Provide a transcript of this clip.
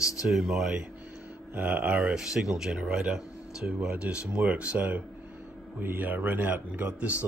To my RF signal generator to do some work. So we ran out and got this.